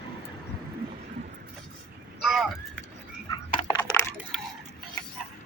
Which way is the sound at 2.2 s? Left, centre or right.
Centre.